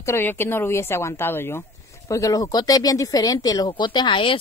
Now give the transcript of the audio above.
Creo yo que no lo hubiese aguantado yo. Porque los jocotes es bien diferente, los jocotes a